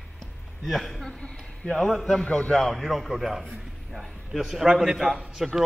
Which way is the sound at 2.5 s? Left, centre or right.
Centre.